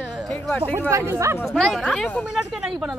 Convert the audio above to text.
ठीक बा, ठीक बा। नहीं, एक मिनट के नहीं बनल।